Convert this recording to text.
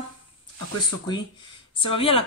A questo qui, se va via la